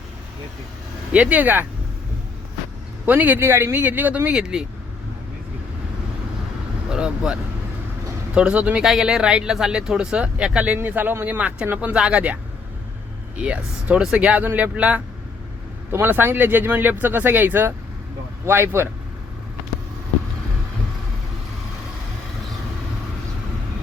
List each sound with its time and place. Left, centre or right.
1.1 s speech: centre
3.1 s speech: right
6.9 s speech: centre
8.4 s speech: centre
10.8 s speech: right
11.9 s speech: centre; by 18.9 s right